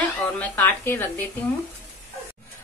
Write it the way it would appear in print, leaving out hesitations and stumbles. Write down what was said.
और मैं काट के रख देती हूँ।